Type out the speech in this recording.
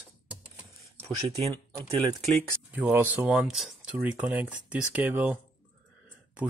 Push it in until it clicks. You also want to reconnect this cable. Push